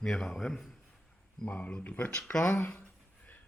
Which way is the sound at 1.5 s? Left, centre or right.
Left.